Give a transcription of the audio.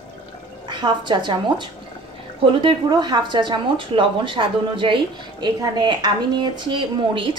Half চা চামচ, হলুদের গুঁড়ো হাফ চা চামচ, লবণ স্বাদ অনুযায়ী। এখানে আমি নিয়েছি মরিচ।